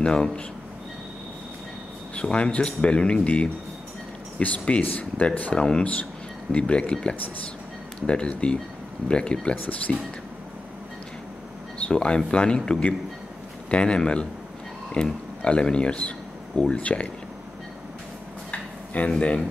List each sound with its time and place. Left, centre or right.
0.0 s speech: centre
2.1 s speech: left
9.6 s speech: left
11.9 s speech: centre
18.9 s speech: left